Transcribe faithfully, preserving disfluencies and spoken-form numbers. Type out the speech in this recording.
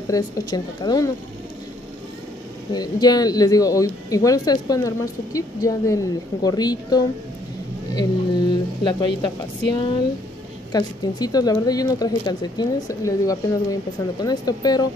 Tres ochenta cada uno. Eh, ya les digo, hoy, igual ustedes pueden armar su kit ya del gorrito, el, la toallita facial, calcetincitos. La verdad yo no traje calcetines, les digo, apenas voy empezando con esto, pero